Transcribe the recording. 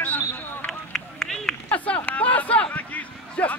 Πάσα, πάσα!